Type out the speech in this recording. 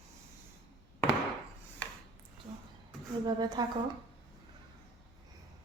এভাবে থাকো।